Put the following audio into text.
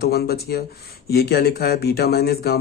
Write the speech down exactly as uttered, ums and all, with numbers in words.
तो वन बच गया। ये क्या लिखा है, beta minus gamma.